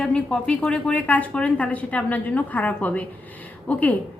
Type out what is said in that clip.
আপনি কপি করে করে কাজ করেন তাহলে সেটা আপনার জন্য খারাপ হবে। ওকে।